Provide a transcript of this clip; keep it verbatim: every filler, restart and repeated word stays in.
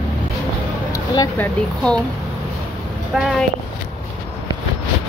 I like that decor. Bye.